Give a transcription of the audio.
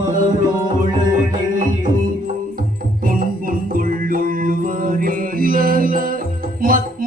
ಕೊಂಡುಕೊಳ್ಳುವರಿಲ್ಲ.